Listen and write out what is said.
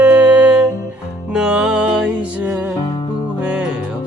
나 이제 후회.